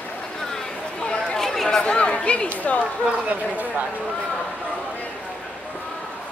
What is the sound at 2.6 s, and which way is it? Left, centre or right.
Speech, left.